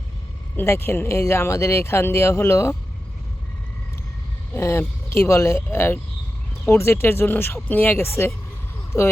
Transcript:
দেখেন এই যে আমাদের এখান দিয়ে হলো কি বলে প্রজেক্টের জন্য সব নিয়ে গেছে। তো।